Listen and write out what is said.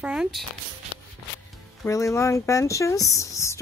Front, really long benches.